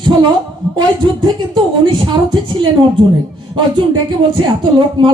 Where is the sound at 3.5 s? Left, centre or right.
Right.